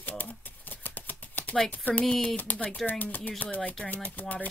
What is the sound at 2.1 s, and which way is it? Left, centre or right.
Speech, centre.